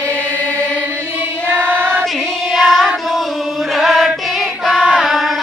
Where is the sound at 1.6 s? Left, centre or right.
Right.